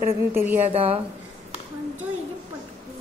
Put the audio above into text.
தெரியாதா? கொஞ்சம் இது போட்டுக்கணும்.